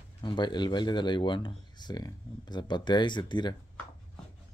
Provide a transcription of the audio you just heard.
El baile de la iguana. Se zapatea y se tira.